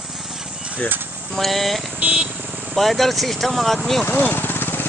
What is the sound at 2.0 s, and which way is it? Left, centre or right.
Speech, right.